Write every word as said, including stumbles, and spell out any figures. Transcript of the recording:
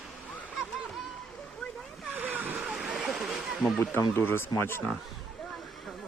Мабуть, там дуже смачно.